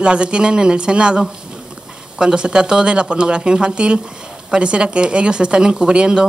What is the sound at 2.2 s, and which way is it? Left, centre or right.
A woman's voice, right.